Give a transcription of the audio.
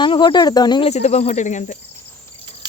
நாங்கள் ஃபோட்டோ எடுத்தோம், நீங்களும் சித்தப்பா ஃபோட்டோ எடுங்கன்ட்டு.